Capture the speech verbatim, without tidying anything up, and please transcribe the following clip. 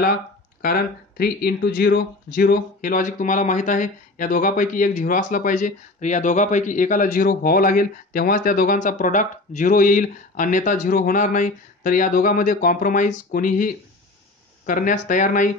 कारण three into zero zero हे logic तुम्हाला माहीत आहे. या दोघांपैकी एक झिरो असला पाहिजे, तर या दोघांपैकी एकाला झिरो व्हावं लागेल, तेव्हाच त्या दोघांचा प्रोडक्ट झिरो येईल, अन्यथा झिरो होणार नाही. तर या दोघांमध्ये कॉम्प्रोमाइज कोणीही करण्यास तयार नाही.